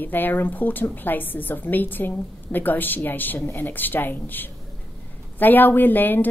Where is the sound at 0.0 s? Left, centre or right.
Left.